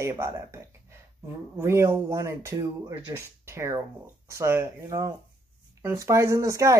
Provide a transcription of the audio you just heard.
About Epic. Rio 1 and 2 are just terrible. So, you know, and Spies in Disguise.